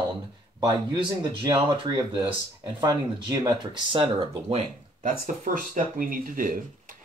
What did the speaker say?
By using the geometry of this and finding the geometric center of the wing. That's the first step we need to do.